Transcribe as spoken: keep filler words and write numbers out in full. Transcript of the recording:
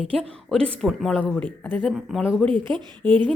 ഒരു സ്പൂൺ മുളക് പൊടി, അതായത് മുളക് പൊടിയൊക്കെ എരിവിന്.